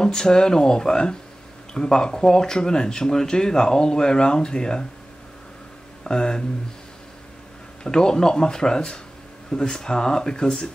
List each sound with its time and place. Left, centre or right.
0.0 s speech: centre
6.0 s speech: centre
7.8 s speech: centre